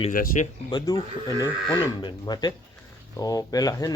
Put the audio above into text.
લીધા છે બધું અને પૂનમબેન માટે. તો પહેલાં છે ને.